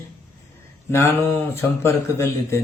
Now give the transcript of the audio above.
ನಾನು ಸಂಪರ್ಕದಲ್ಲಿದ್ದೇನೆ.